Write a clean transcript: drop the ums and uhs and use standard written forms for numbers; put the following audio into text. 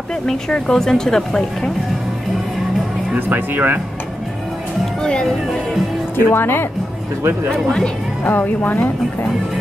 Make sure it goes into the plate, okay? Is it spicy, Uriah? Oh yeah, that's spicy. Do you want it? Just wait for the other one. I want it. Oh, you want it? Okay.